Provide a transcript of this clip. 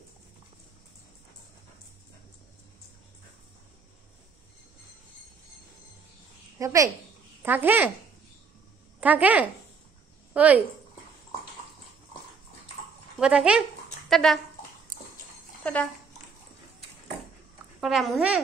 হবে থাক, হ্যাঁ থাক, হ্যাঁ ওই থাক, হ্যাঁ টাটা টাটা, পরে আমু, হ্যাঁ।